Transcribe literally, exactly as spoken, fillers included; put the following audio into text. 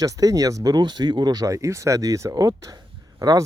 Частині я зберу свій урожай. І все, дивіться, от раз.